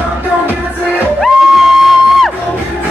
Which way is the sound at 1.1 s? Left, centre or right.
Centre.